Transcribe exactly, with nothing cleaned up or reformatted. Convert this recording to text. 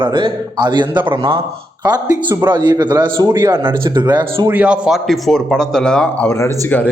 அது எந்த படம்னா, கார்த்திக் சுப்புராஜ் இயக்கத்தில் சூர்யா நடிச்சிட்டு இருக்கிற சூர்யா ஃபார்ட்டி ஃபோர் படத்தில் தான் அவர் நடிச்சிருக்காரு.